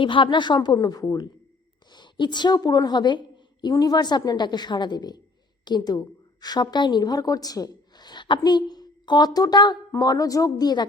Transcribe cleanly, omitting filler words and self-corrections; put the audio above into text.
এই ভাবনা সম্পূর্ণ ভুল। ইচ্ছেও পূরণ হবে, ইউনিভার্স আপনার ডাকে সাড়া দেবে, কিন্তু সবটাই নির্ভর করছে আপনি কতটা মনোযোগ দিয়ে তাকে।